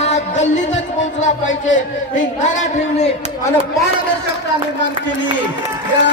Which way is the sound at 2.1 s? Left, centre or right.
Left.